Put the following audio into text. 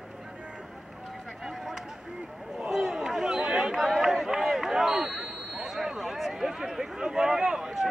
Listen, pick the ball up.